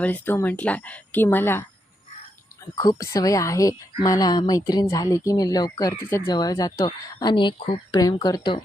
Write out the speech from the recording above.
त्यावेळेस तो म्हटला की मला खूप सवय आहे, मला मैत्रीण झाली की मी लवकर तिच्या जवळ जातो आणि खूप प्रेम करतो.